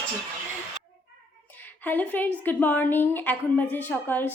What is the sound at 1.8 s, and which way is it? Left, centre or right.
A woman's voice, left.